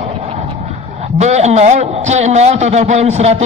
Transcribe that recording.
B0, C0, total poin 100.